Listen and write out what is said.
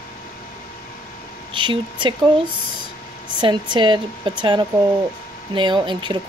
Cuticles Scented Botanical Nail and Cuticle.